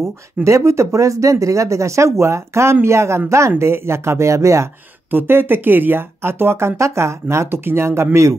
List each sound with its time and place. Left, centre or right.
0.4 s speech: right
5.1 s speech: right